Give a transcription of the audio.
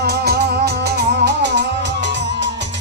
(no speech)